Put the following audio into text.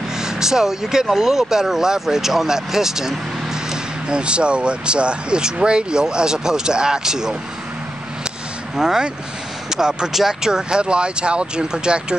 So you're getting a little better leverage on that piston, and so it's radial as opposed to axial. All right, projector headlights, halogen projector.